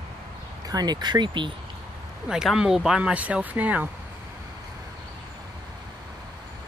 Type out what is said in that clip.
Kind of creepy. Like I'm all by myself now.